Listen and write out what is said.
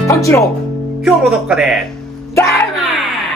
パンチの今日もどっかでダイナ。